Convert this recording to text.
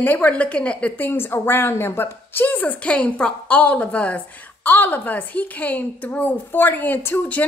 They were looking at the things around them, but Jesus came for all of us. All of us. He came through 40 and 2